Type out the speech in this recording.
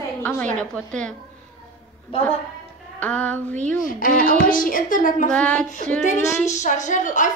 Ama inapotea. بابا. Have you أول شيء انترنت ما في، وثاني شيء ال charger.